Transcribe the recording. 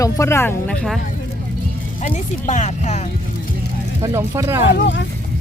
นมฝรั่งนะคะ อันนี้10 บาทค่ะ ขนมฝรั่ง ลูกอ่ะ